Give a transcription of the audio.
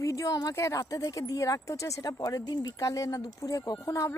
Video আমাকে রাতে থেকে দিয়ে রাখতে হচ্ছে, সেটা পরের দিন বিকালে না দুপুরে কখন আপলোড।